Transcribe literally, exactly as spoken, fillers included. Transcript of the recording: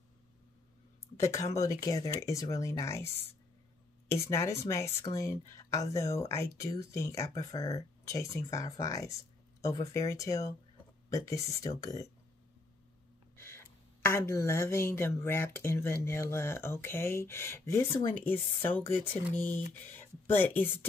The combo together is really nice. It's not as masculine, although I do think I prefer Chasing Fireflies over Fairy Tale, but this is still good. I'm loving them Wrapped in Vanilla, okay? This one is so good to me, but it's